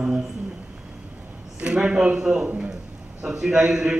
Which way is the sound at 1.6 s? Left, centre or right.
Centre.